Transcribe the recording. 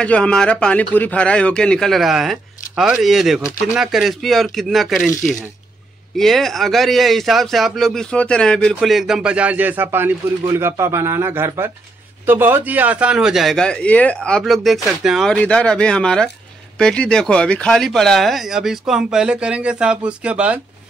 जो हमारा पानी पूरी फ्राई होके निकल रहा है और ये देखो कितना क्रिस्पी और कितना क्रंची है। ये अगर ये हिसाब से आप लोग भी सोच रहे हैं बिल्कुल एकदम बाजार जैसा पानी पूरी गोलगप्पा बनाना घर पर, तो बहुत ही आसान हो जाएगा। ये आप लोग देख सकते हैं। और इधर अभी हमारा पेटी देखो अभी खाली पड़ा है। अब इसको हम पहले करेंगे साफ, उसके बाद।